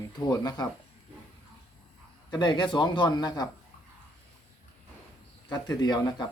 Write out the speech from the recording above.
โทษนะครับ ก็ได้แค่สองท่อนนะครับ กัดทีเดียวนะครับ